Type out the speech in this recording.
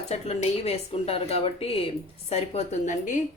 పచ్చట్లో నెయ్యి వేసుకుంటారు కాబట్టి సరిపోతుందండి.